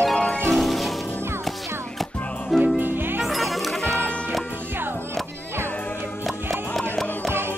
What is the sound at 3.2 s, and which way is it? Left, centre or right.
Music, centre.